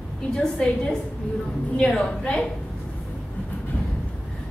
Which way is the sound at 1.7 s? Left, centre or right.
Centre.